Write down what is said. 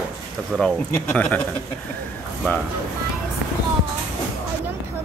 ទឹកស៊ីរ៉ូបាទ។ ខ្ញុំធ្វើ។